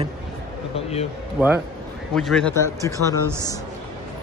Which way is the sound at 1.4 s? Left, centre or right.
Centre.